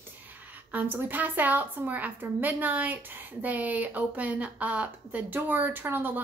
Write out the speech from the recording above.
So we pass out somewhere after midnight. They open up the door, turn on the